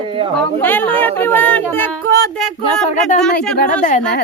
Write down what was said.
Hello everyone, দেখো দেখো আমরা গাছের রস।